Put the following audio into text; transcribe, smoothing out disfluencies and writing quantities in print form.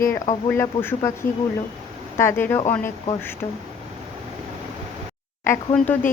অবলা পশু পাখিগুলো, তাদেরও অনেক কষ্ট। এখন তো।